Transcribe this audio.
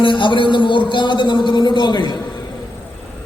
അവരെ ഒന്നും ഓർക്കാതെ നമുക്ക് മുന്നോട്ട് പോകാൻ കഴിയും.